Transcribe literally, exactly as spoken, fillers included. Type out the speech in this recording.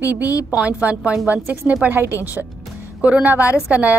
B point one point one six ने बढ़ाई tension. Corona virus का नया।